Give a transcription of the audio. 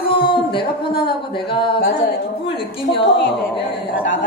내가 편안하고 내가 맞아요. 사는데 기쁨을 느끼면 소통이 되면 다 나가.